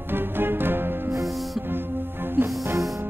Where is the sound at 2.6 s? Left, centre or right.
Right.